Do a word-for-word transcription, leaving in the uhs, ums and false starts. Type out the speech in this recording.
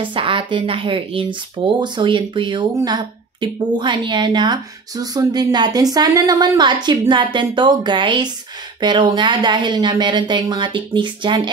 Sa atin na hair inspo. So, yan po yung natipuhan niya na susundin natin. Sana naman ma-achieve natin to, guys. Pero nga, dahil nga meron tayong mga techniques dyan.